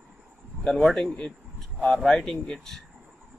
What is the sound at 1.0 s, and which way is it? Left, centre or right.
Speech, left.